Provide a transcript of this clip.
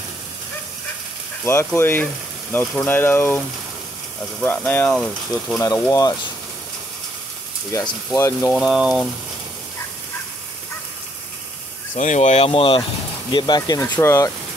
Luckily, no tornado as of right now. There's still tornado watch. We got some flooding going on. So anyway, I'm gonna get back in the truck.